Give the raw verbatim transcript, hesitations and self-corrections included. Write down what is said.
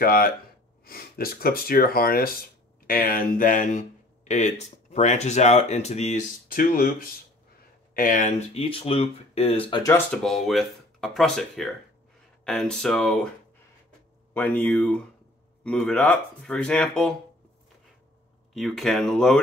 Got this clips to your harness, and then it branches out into these two loops, and each loop is adjustable with a Prusik here. And so when you move it up, for example, you can load